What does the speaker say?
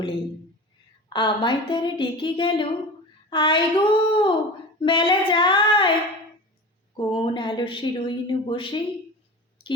আমায় তারা ডেকে গেল, আয় গো বেলা যায়। কোন আলসে রইনু বসে।